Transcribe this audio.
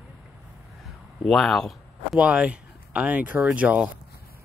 Wow. Why I encourage y'all.